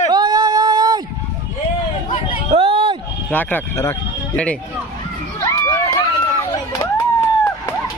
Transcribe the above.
ওই ওই ওই ওই ওই, রাখ রাখ রাখ। রেডি।